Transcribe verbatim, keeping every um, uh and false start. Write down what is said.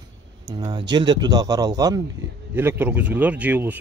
Желдетүү да каралган, электро күзгүлөр жыйылуусу.